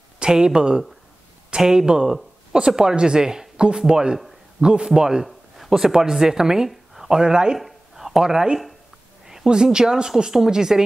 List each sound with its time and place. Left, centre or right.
0.2 s speech: centre
5.2 s speech: centre
6.7 s a sound: centre
7.1 s speech: centre
7.5 s a sound: centre
9.5 s speech: centre